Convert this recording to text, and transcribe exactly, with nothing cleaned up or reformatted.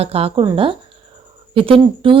కాకుండా with in two.